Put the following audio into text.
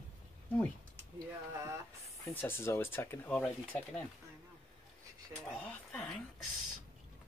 Haven't we? Yes. Princess is always already tucking in. I know. She Oh, thanks.